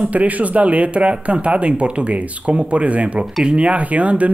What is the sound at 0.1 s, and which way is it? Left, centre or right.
Speech, right.